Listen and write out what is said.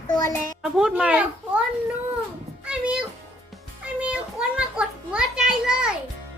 ตัวแล้ว มาพูดใหม่ คนดูไม่มีคนมากดหัวใจเลย